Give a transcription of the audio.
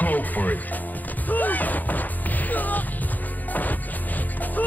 Go for it.